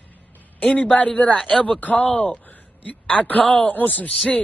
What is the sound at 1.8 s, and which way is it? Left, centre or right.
A man's voice, left.